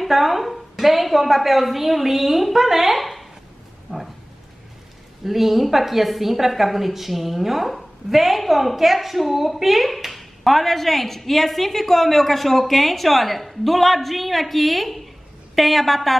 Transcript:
Então, vem com um papelzinho limpa, né? Olha. Limpa aqui assim pra ficar bonitinho. Vem com ketchup. Olha, gente, e assim ficou o meu cachorro quente, olha. Do ladinho aqui tem a batata.